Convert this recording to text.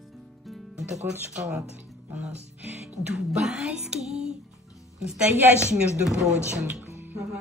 Вот такой вот шоколад у нас. Дубайский. Настоящий, между прочим. Ага.